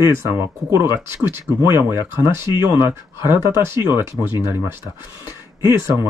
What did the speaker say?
A さんは心がチクチクもやもや悲しいような腹立たしいような気持ちになりました。A さんは